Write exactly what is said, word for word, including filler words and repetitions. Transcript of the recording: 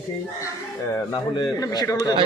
না হলে বিষয়টা হলো যে।